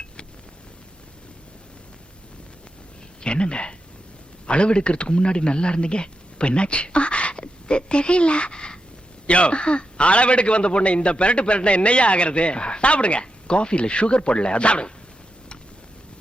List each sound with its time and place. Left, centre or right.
3.2 s a man's voice: left
9.2 s a man's voice: left